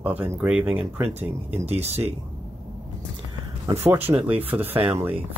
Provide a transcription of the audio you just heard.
of Engraving and Printing in D.C. Unfortunately for the family,